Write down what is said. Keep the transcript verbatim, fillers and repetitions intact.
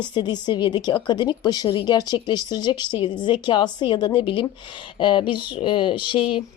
İstediği seviyedeki akademik başarıyı gerçekleştirecek işte zekası ya da ne bileyim bir şeyi.